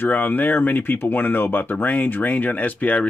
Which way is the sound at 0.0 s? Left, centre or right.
Left.